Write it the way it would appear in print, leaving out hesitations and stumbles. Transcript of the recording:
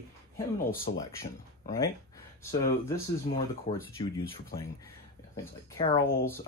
Hymnal selection, right? So this is more the chords that you would use for playing things like carols.